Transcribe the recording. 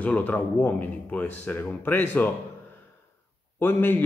Solo tra uomini può essere compreso, o è meglio